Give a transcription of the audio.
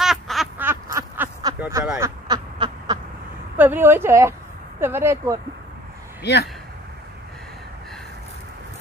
จอดอะไร เปิดวิดีโอเฉยๆแต่ไม่ได้กด เนี่ย